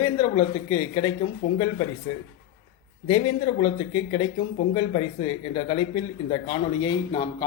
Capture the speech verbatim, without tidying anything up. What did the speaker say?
தேவேந்திர குலத்துக்கு கிடைக்கும் பொங்கல் பரிசு. தேவேந்திர குலத்துக்கு கிடைக்கும் பொங்கல் பரிசு என்ற தலைப்பில் இந்த காணொலியை நாம்.